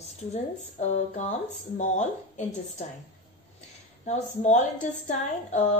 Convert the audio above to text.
Students, comes small intestine. Now small intestine,